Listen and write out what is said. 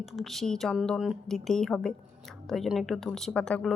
তুলসী চন্দন দিতেই হবে, তো ওই জন্য একটু তুলসী পাতাগুলো।